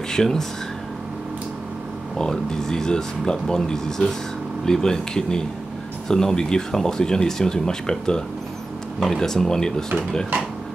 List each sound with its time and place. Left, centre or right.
0.1 s speech: centre
2.1 s speech: centre